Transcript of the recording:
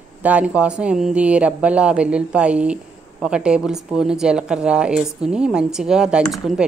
దానికోసం 8 రెబ్బల వెల్లుల్లిపాయి, 1 table spoon జీలకర్ర వేసుకుని మంచిగా దంచుకుని.